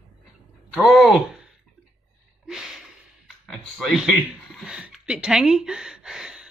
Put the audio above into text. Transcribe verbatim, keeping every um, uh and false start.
Oh! That's seaweed. Bit tangy.